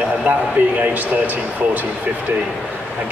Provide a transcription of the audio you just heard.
And that being aged 13, 14, 15, and